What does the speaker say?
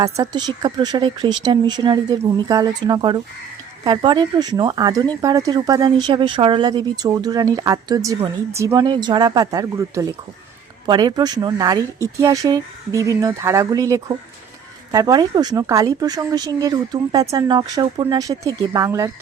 পাশ্চাত্য শিক্ষা প্রসারে খ্রিস্টান মিশনারিদের ভূমিকা আলোচনা করো। তারপরের প্রশ্ন, আধুনিক ভারতের উপাদান হিসাবে সরলা দেবী চৌধুরানীর আত্মজীবনী জীবনের ঝরাপাতার গুরুত্ব লেখো। পরের প্রশ্ন, নারীর ইতিহাসের বিভিন্ন ধারাগুলি লেখো। তারপরের প্রশ্ন, কালী প্রসঙ্গ সিংহের হুতুম প্যাঁচার নকশা উপন্যাসের থেকে বাংলার